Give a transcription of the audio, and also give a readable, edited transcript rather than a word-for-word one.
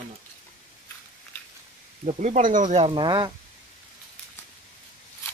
இந்த புலிப்பாடுங்கிறது யாருன்னா?